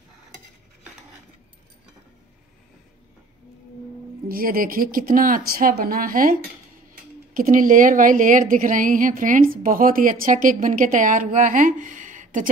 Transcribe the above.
ये देखिए कितना अच्छा बना है, कितनी layer by layer दिख रही हैं फ्रेंड्स। बहुत ही अच्छा केक बनके तैयार हुआ है। तो।